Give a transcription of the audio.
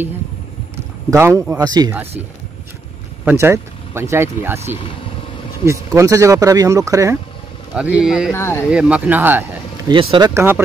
गांव आसी है। आसी है। पंचायत? पंचायत भी आसी है। इस कौन से जगह पर अभी हम लोग खड़े हैं? अभी ये मखनाहा है। ये सड़क कहाँ पर?